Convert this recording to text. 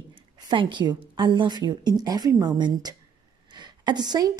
Thank you, I love you in every moment. At the same